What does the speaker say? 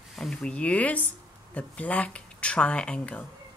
And we use the black triangle.